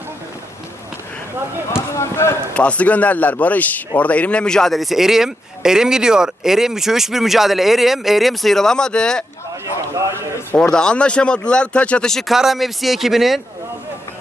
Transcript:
Paslı gönderdiler Barış. Orada Erim'le mücadelesi. Erim. Erim gidiyor. Erim 3'e 3 bir mücadele. Erim. Erim sıyrılamadı. Orada anlaşamadılar. Taç atışı Karam FC ekibinin.